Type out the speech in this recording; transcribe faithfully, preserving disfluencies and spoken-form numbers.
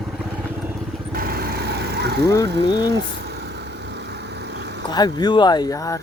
Dude, means काय view आहे यार.